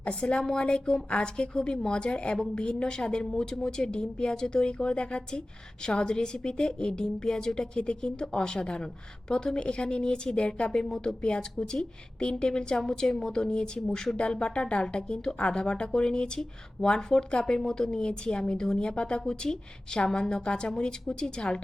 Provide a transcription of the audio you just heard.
আসসালামু আলাইকুম। আজকে খুবই মজার এবং ভিন্ন স্বাদের মুচমুচে ডিম পেঁয়াজু তৈরি করে দেখাচ্ছি। সহজ রেসিপিতে এই ডিম পেঁয়াজুটা খেতে কিন্তু অসাধারণ। প্রথমে এখানে নিয়েছি 1.5 কাপের মতো পেঁয়াজ কুচি, 3 টেবিল চামচের মতো নিয়েছি মুসুর ডাল বাটা, ডালটা কিন্তু আধা বাটা করে নিয়েছি। 1/4 কাপের মতো নিয়েছি আমি ধনিয়া পাতা কুচি, সামান্য কাঁচামরিচ কুচি, ঝালটা।